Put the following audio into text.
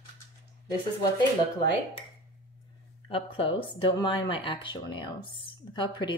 This is what they look like up close. Don't mind my actual nails. Look how pretty